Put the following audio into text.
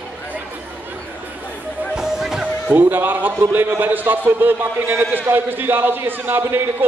Oeh, daar waren wat problemen bij de start voor Bol Makking en het is Kuipers die daar als eerste naar beneden komt.